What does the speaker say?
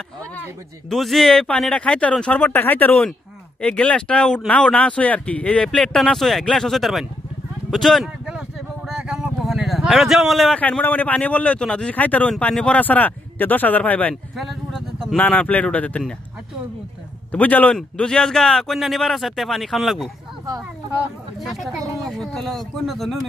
দুজি এই পানিটা খাইতারুন, শরবতটা খাইতারুন, এই গ্লাসটা না না সই আর কি, এই প্লেটটা না সই গ্লাস সই তার পানি, বুঝছেন? এবার যেমন মলে খাইন, মোটামুটি পানি বললে হতো না, যদি খাইতারুন পানি পড়া ছাড়া তে 10,000 পাইবেন। না না, প্লেট উঠা দিতেন না। তো বুঝালুন, দুজি আজগা কন্যা নিবার আছে তে পানি খান লাগবো।